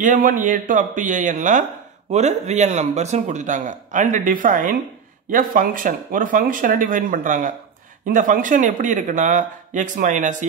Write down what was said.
A1 A2 up to ஏஎன்லாம் ஒரு real நம்பர்ஸ்னு கொடுத்துட்டாங்க. And define a function, ஒரு ஃபங்க்ஷனை டிஃபைன் பண்ணுறாங்க. இந்த ஃபங்க்ஷன் எப்படி இருக்குன்னா x minus.